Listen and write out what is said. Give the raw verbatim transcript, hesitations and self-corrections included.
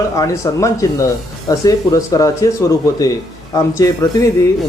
आणि सन्मानचिन्ह असे पुरस्काराचे स्वरूप होते. आमचे प्रतिनिधी.